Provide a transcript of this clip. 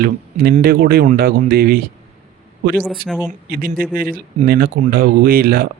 നിന്റെ കൂടെ ഉണ്ടാകും ദേവി. ഒരു പ്രശ്നവും ഇതിന്റെ പേരിൽ നിനക്കുണ്ടാകുകയില്ല.